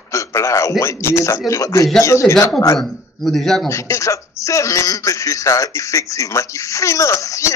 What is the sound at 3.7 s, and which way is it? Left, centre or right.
A man's voice, left.